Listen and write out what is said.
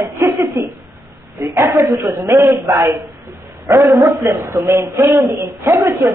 Authenticity, the effort which was made by early Muslims to maintain the integrity of